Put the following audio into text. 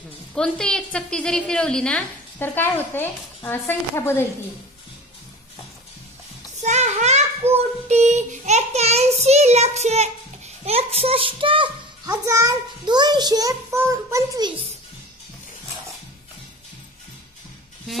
कोणतीही एक चकती जरी फिरवली ना तर काय होतंय, संख्या बदलती. 6,81,61,225.